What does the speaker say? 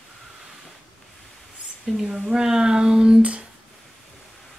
Spin you around.